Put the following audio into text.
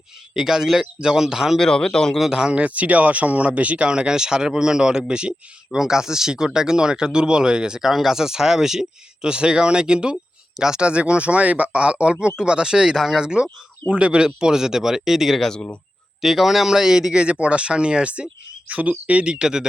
এই গাছগুলো যখন ধান বের হবে তখন কিন্তু ধানের ছিটা হওয়ার সম্ভাবনা বেশি, কারণ এখানে সারের পরিমাণটা অনেক বেশি এবং গাছের শিকড়টা কিন্তু অনেকটা দুর্বল হয়ে গেছে, কারণ গাছের ছায়া বেশি। তো সেই কারণে কিন্তু গাছটা যে কোনো সময় এই অল্প একটু বাতাসে এই ধান গাছগুলো উল্টে পড়ে যেতে পারে এই দিকের গাছগুলো। তো এই কারণে আমরা এই দিকে যে পটাশ সার নিয়ে আসছি, শুধু এই দিকটাতে।